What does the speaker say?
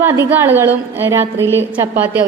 അധികം ആളുകളും രാത്രിയിൽ ചപ്പാത്തി.